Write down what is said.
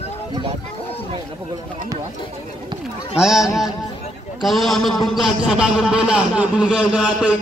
Ayan, kayo ang magbinyag sa bagong bola na ibinigay ng ating